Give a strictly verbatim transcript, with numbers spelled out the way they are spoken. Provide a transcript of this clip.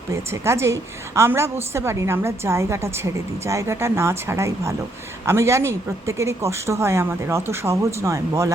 পেয়েছে। কাজেই আমরা বুঝতে পারি না, আমরা জায়গাটা ছেড়ে দিই, জায়গাটা না ছাড়াই ভালো। আমি জানি প্রত্যেকেরই কষ্ট হয়, আমাদের অত সহজ নয় বলা।